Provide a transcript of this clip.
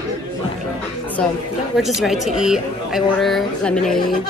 So yeah, we're just ready to eat. I order lemonade.